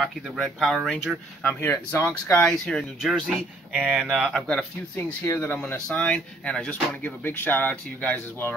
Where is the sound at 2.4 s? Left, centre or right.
Centre.